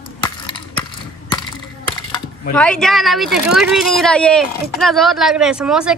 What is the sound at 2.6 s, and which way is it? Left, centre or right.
Speech, centre.